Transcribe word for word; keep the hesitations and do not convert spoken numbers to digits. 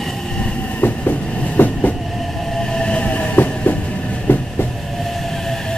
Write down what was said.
(no speech)